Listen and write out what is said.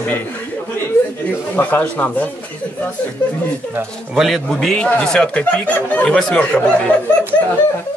Бубей. Покажешь нам, да? Да. Валет бубей, десятка пик и восьмерка бубей.